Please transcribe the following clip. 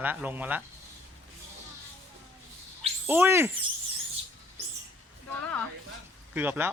ละลงมาละ อุ้ย โดนแล้วเหรอ เกือบแล้ว